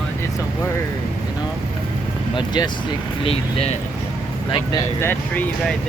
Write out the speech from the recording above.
It's a word, you know, majestically dead. Like that tree right.